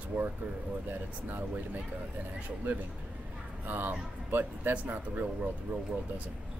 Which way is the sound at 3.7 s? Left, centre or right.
Right.